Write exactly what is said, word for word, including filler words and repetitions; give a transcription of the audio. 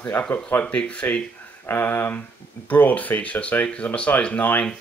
I've got quite big feet, um, broad feet, should I say, because I'm a size nine.